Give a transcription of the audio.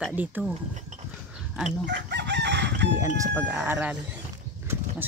Dito, ano, hindi ano sa pag-aaral. Mas